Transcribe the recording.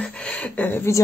Widziałam.